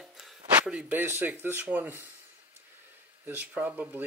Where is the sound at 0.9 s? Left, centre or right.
Right.